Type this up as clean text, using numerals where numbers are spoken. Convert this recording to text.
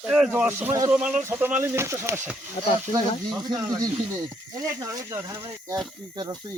ছোট মালই নিলে তো সমস্যা। 1 লিটার আছে।